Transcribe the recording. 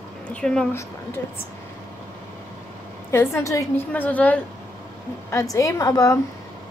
Ich bin mal gespannt jetzt. Ja, ist natürlich nicht mehr so doll als eben, aber.